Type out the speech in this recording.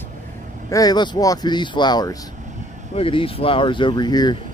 Hey, let's walk through these flowers. Look at these flowers over here.